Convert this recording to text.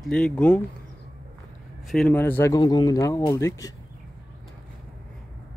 Go'ng firmani Zagon go'ngidan oldik.